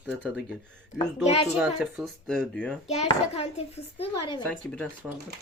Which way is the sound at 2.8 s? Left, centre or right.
Left.